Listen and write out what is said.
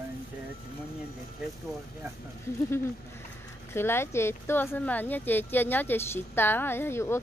Cứ lấy chị tua xem mà như chị chia nhau chị xí ta dù.